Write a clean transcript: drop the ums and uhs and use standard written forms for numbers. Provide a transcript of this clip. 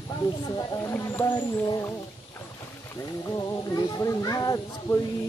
Doon sa aming baryo, mayroong libreng hot spring.